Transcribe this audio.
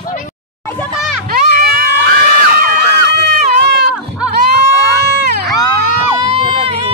Isa pa!